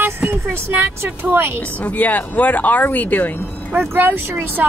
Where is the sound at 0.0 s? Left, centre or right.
Right.